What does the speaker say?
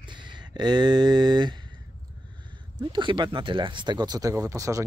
No i to chyba na tyle z tego, co tego wyposażenia.